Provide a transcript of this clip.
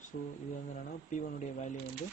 So இது வந்து என்னென்னா P1 உடைய வேல்யூ வந்து.